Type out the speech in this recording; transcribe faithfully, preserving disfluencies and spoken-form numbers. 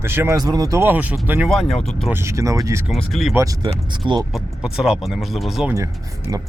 Ще маю звернути увагу, що тонювання отут трошечки на водійському склі, бачите, скло по- поцарапане, можливо, зовні. На-